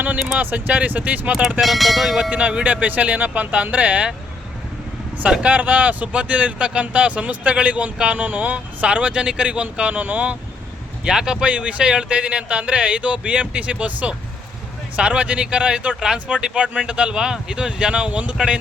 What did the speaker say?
ನಾನು ನಿಮ್ಮ ಸಂಚಾರಿ ಸತೀಶ್ ಮಾತಾಡ್ತಾ ಇರೋಂಥದ್ದು. ಇವತ್ತಿನ ವಿಡಿಯೋ ಸ್ಪೆಷಲ್ ಏನಪ್ಪ ಅಂತ ಅಂದರೆ, ಸರ್ಕಾರದ ಸುಬದ್ದಿಲಿರ್ತಕ್ಕಂಥ ಸಂಸ್ಥೆಗಳಿಗೆ ಒಂದು ಕಾನೂನು, ಸಾರ್ವಜನಿಕರಿಗೆ ಒಂದು ಕಾನೂನು. ಯಾಕಪ್ಪ ಈ ವಿಷಯ ಹೇಳ್ತಾ ಇದ್ದೀನಿ ಅಂತ ಅಂದರೆ, ಇದು BMTC bus ಸಾರ್ವಜನಿಕರ, ಇದು ಟ್ರಾನ್ಸ್ಪೋರ್ಟ್ ಡಿಪಾರ್ಟ್ಮೆಂಟ್ದಲ್ವಾ? ಇದು ಜನ ಒಂದು ಕಡೆಯಿಂದ.